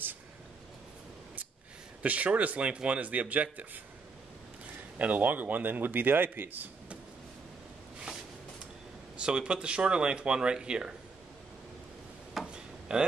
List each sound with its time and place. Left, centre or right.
2.0 s speech: right
4.9 s a man's voice: right
9.1 s speech: right
12.4 s a sound: centre
12.9 s speech: centre